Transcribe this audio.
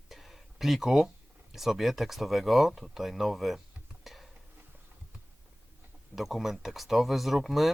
pliku sobie tekstowego. Tutaj nowy dokument tekstowy zróbmy.